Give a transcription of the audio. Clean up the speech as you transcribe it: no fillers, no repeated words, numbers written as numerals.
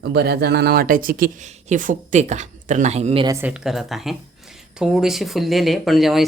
बऱ्याच जणांना वाटायची की हे फुगते का, तर नाही, मिऱ्या सेट करत आहे. थोडीशी फुललेले, पण जेव्हा.